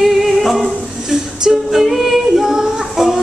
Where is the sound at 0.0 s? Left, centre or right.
Centre.